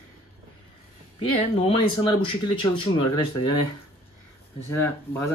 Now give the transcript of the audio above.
Bir de normal insanlara bu şekilde çalışılmıyor arkadaşlar. Yani mesela bazen